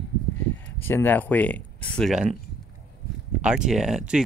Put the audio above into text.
现在会死人，而且最。